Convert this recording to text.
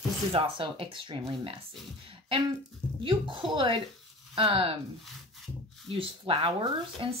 This is also extremely messy. And you could use flowers and